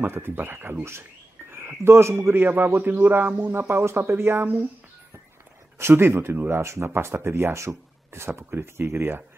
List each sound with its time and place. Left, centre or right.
0.0 s speech: right
3.6 s speech: right
5.8 s speech: right
6.6 s speech: right